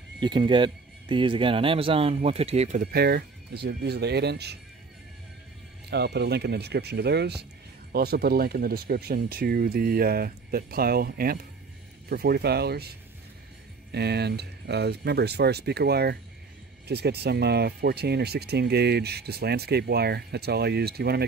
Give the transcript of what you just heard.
You can get these again on Amazon, $158 for the pair. These are the 8-inch. I'll put a link in the description to those. I'll also put a link in the description to the that Pyle amp for $45. And remember, as far as speaker wire, just get some 14 or 16 gauge just landscape wire. That's all I used. You want to make